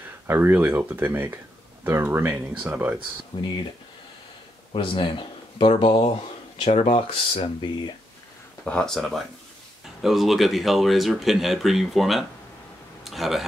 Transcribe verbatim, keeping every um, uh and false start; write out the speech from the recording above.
I really hope that they make the remaining Cenobites. We need, what is his name? Butterball, Chatterbox, and the, the hot Cenobite. That was a look at the Hellraiser Pinhead Premium Format. Have a